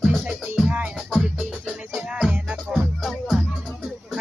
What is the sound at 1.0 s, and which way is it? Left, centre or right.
Music, centre.